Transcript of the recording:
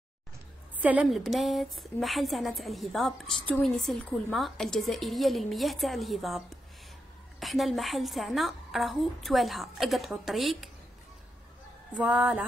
سلام البنات، المحل تاعنا تاع الهضاب، شتو وين يسلكوا الماء الجزائرية للمياه تاع الهضاب. إحنا المحل تاعنا راهو توالها، اقطعوا الطريق voilà.